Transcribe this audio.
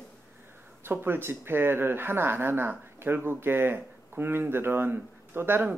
촛불 집회를 하나 안 하나 결국에 국민들은 또 다른